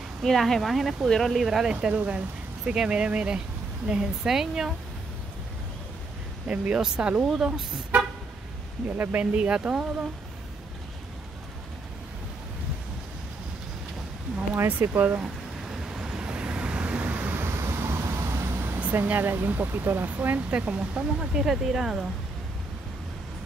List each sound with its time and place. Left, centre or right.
0.2 s speech: centre
1.5 s speech: centre
6.4 s speech: right
7.9 s vehicle: right
8.9 s speech: right
9.2 s speech: right
14.7 s speech: right
15.7 s vehicle: centre; by 17.4 s right
17.4 s vehicle: right
18.8 s speech: right
20.1 s speech: right
21.3 s speech: centre